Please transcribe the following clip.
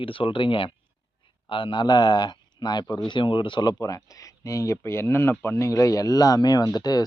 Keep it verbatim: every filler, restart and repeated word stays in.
சொல்கிறீங்க. அதனால் நான் இப்போ ஒரு விஷயம் உங்கள்கிட்ட சொல்ல போகிறேன். நீங்கள் இப்போ என்னென்ன பண்ணீங்களோ எல்லாமே வந்துட்டு.